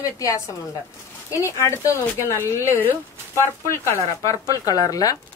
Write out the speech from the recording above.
വ്യത്യാസമുണ്ട്. ഇനി അടുത്ത് നോക്കിയാൽ നല്ലൊരു പർപ്പിൾ കളറില്.